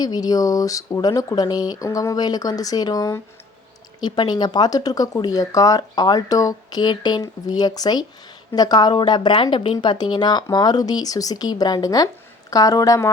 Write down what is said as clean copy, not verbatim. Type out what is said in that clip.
Videos உடனுக்குடனே உங்கள் மொபைலுக்கு வந்து சேரும். இப்போ நீங்கள் பார்த்துட்ருக்கக்கூடிய car Alto K10 VXI. இந்த காரோட பிராண்ட் அப்படின்னு பார்த்தீங்கன்னா மாருதி சுசுகி பிராண்டுங்க. காரோட